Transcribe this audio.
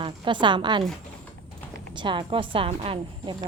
ก็สามอัน ฉากก็สามอันเรียบร้อย